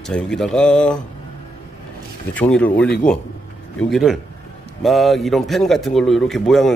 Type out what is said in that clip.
자, 여기다가 이렇게 종이를 올리고 여기를 막 이런 펜 같은 걸로 이렇게 모양을.